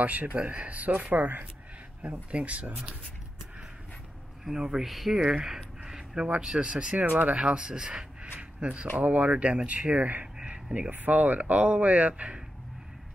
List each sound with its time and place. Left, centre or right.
0.0 s speech: right
4.5 s speech: centre
6.1 s speech: right
8.4 s a sound: right
8.9 s speech: right
10.4 s a sound: right
10.9 s speech: right